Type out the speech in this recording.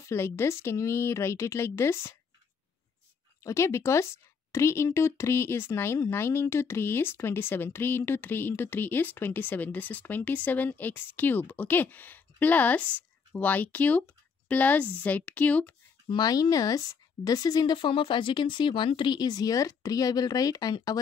Like this. Can we write it like this? Okay, because 3 into 3 is 9, 9 into 3 is 27, 3 into 3 into 3 is 27. This is 27x cube, okay, plus y cube plus z cube minus, this is in the form of, as you can see, 1 3 is here, 3 I will write, and our